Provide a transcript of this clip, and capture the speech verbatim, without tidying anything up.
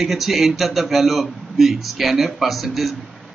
লিখেছি enter the value of b, scan f percentage।